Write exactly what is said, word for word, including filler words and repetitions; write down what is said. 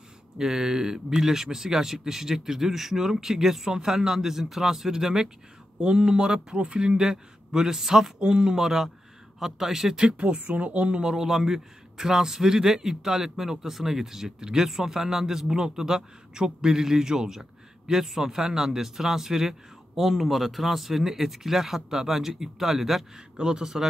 e, birleşmesi gerçekleşecektir diye düşünüyorum ki Gedson Fernandes'in transferi demek on numara profilinde böyle saf on numara, hatta işte tek pozisyonu on numara olan bir transferi de iptal etme noktasına getirecektir. Gedson Fernandes bu noktada çok belirleyici olacak. Gedson Fernandes transferi on numara transferini etkiler, hatta bence iptal eder. Galatasaray